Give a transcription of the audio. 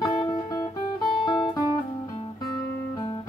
(no speech)